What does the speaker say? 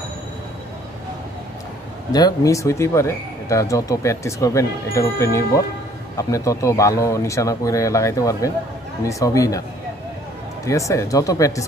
যাই হোক, মিস হইতেই পারে, এটা যত প্র্যাকটিস করবেন এটার উপরে নির্ভর, আপনি তত ভালো নিশানা করে লাগাইতে পারবেন, মিস হবেই না, ঠিক আছে? যত প্র্যাকটিস।